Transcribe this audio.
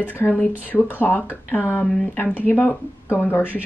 It's currently 2 o'clock. I'm thinking about going grocery